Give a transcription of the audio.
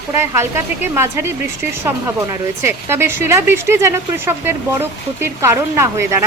বাঁকুড়ায় হালকা থেকে মাঝারি বৃষ্টির সম্ভাবনা রয়েছে। তবে শিলাবৃষ্টি যেন কৃষকদের বড় ক্ষতির কারণ না হয়ে দাঁড়ায়।